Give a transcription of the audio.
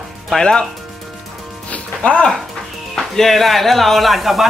ไปแล้ว อ้าว เย่ได้แล้วเราหลานกลับบ้าน